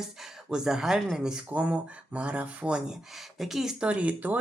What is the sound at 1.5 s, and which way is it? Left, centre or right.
Speech, right.